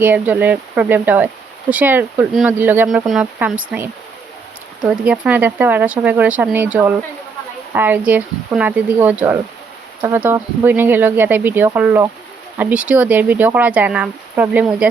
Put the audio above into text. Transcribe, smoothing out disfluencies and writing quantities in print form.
জলের প্রবলেমটা হয়। তুষার নদীর লগে আমরা কোনো টার্মস নাই। তো ওইদিকে আপনারা দেখতে পারেন সবাই করে সামনে জল, আর যে কোনাতে দিকেও জল। তারপর তো বইনে গেল গিয়া তাই ভিডিও করলো। আর বৃষ্টিও দের ভিডিও করা যায় না, প্রবলেম হয়ে যায়।